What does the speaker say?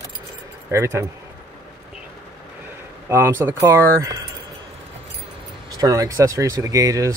Every time. So the car, just turn on accessories, see the gauges.